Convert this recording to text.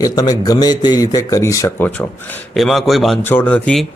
એ તમે ગમે તે રીતે કરી શકો છો, એમાં કોઈ બાંધછોડ નથી.